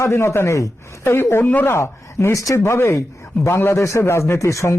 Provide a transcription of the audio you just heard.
স্বাধীনতা নেই। এই অন্যরা নিশ্চিতভাবেই বাংলাদেশের রাজনীতির।